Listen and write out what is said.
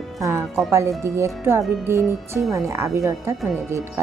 কপালের দিকে একটু আবির দিয়ে নিচ্ছি, মানে আবির অর্থাৎ মানে রেড।